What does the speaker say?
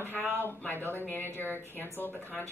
Somehow my building manager canceled the contract.